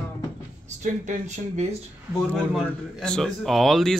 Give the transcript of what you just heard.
String tension based borewell monitoring. And so all these